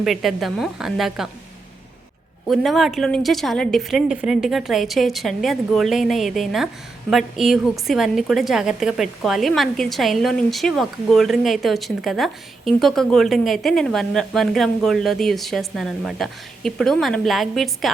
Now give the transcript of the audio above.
పెట్టేద్దాము. అందాక ఉన్న వాటిలో నుంచే చాలా డిఫరెంట్ డిఫరెంట్గా ట్రై చేయొచ్చండి, అది గోల్డ్ అయినా ఏదైనా. బట్ ఈ హుక్స్ ఇవన్నీ కూడా జాగ్రత్తగా పెట్టుకోవాలి. మనకి చైన్లో నుంచి ఒక గోల్డ్ రింగ్ అయితే వచ్చింది కదా, ఇంకొక గోల్డ్ రింగ్ అయితే నేను 1 గ్రామ్ గోల్డ్లోది యూస్ చేస్తున్నాను అనమాట. ఇప్పుడు మన బ్లాక్ బీడ్స్కి.